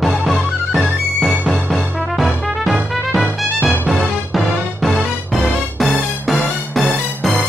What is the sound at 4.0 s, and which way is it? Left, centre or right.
Music, centre.